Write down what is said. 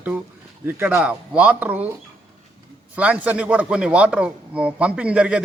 ఇక్కడ water plants అన్ని కూడా కొన్ని వాటర్ పంపింగ్ జరిగేది.